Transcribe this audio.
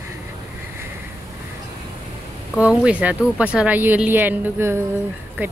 Korang waste lah tu pasar raya Lian tu ke.